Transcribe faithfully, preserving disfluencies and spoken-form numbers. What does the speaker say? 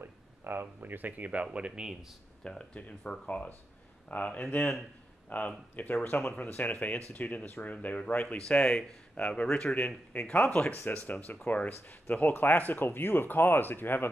Um, when you're thinking about what it means to, to infer cause. Uh, and then um, if there were someone from the Santa Fe Institute in this room, they would rightly say, uh, but Richard, in, in complex systems, of course, the whole classical view of cause that you have on